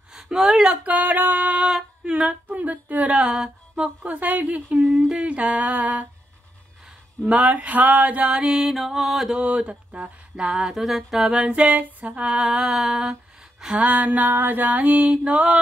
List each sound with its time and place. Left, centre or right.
0.1 s speech: centre
0.8 s speech: right
1.6 s female singing: centre
2.5 s speech: right
5.1 s speech: right
7.2 s speech: right
8.3 s a sound: centre
9.3 s speech: right
10.0 s a sound: centre
11.2 s speech: right
11.7 s speech: right
12.2 s a sound: centre
13.7 s speech: right